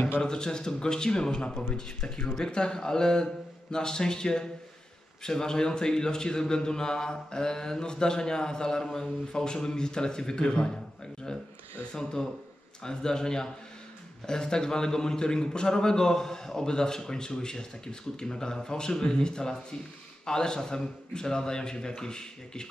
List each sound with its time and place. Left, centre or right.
0.2 s a man's voice: centre